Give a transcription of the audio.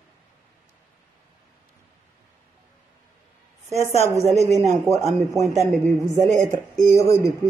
Faites ça, vous allez venir encore à me pointer, mais vous allez être heureux de plus.